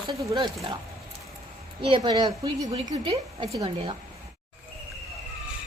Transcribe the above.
வருஷத்துக்கு கூட வச்சுக்கலாம். இதை இப்போ குலுக்கி குலுக்கி விட்டு வச்சுக்க வேண்டியதான்.